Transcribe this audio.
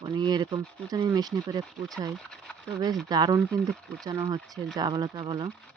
উনি এরকম কুচানি মেশিনে করে কুচায়। তো বেশ দারুণ কিন্তু কুচানো হচ্ছে, যা বলো তা বলো।